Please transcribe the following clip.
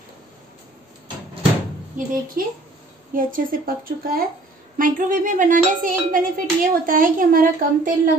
ये देखिए, ये अच्छे से पक चुका है। माइक्रोवेव में बनाने से एक बेनिफिट ये होता है कि हमारा कम तेल।